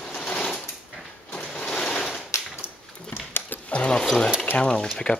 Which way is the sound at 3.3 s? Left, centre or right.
Left.